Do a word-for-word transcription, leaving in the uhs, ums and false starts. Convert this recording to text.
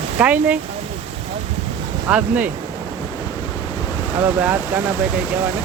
કાંઈ નહીં, આજ નહીં. હાલો ભાઈ, આજ કાનાભાઈ કઈ કહેવા નથી.